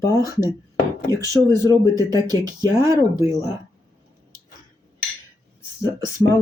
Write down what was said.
Пахне. Якщо ви зробите так, як я робила,